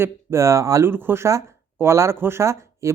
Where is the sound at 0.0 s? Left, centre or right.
Right.